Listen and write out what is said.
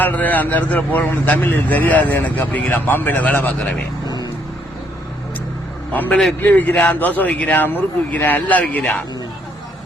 அந்த இடத்துல போடணும், தமிழ் தெரியாது எனக்கு அப்படிங்கிறான். பாம்பேல வேலை பார்க்குறவன். பாம்பேல இட்லி விற்கிறான், தோசை விற்கிறான், முறுக்கு விற்கிறான், எல்லாம் விற்கிறான்.